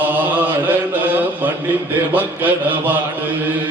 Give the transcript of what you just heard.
പാടണ മണ്ണിന്റെ മക്കള പാട്ട്.